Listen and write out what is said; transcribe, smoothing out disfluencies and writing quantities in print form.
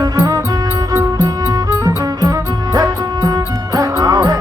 เอา